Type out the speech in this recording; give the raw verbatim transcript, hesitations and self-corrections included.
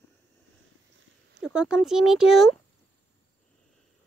You gonna come see me too?